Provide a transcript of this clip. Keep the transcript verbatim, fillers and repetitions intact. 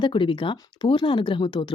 సాధకుడివిగా పూర్ణ అనుగ్రహముతో.